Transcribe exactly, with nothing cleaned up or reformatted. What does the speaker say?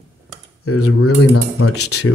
There's really not much to